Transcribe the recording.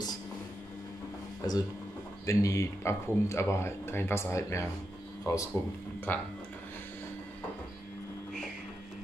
Also wenn die abpumpt, aber kein Wasser halt mehr rauspumpen kann.